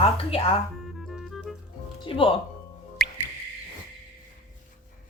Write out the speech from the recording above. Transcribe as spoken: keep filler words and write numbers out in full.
아, 크게 아. 씹어.